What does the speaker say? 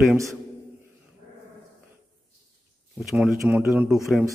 Frames, which monitors on two frames.